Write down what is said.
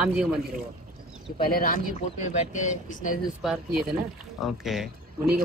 राम जी का मंदिर है वो। तो पहले राम जी बोट में बैठ के इस नदी से उस पार किए थे ना। ओके। उन्हीं के।